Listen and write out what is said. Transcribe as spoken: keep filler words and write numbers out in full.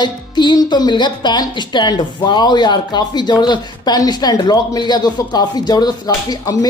तीन तो मिल गए pen stand, वाह यार काफी जबरदस्त pen stand lock मिल गया दोस्तों, काफी जबरदस्त, काफी अमेजिंग।